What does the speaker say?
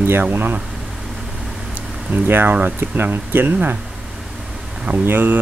Dao của nó nè, con dao là chức năng chính nè, hầu như.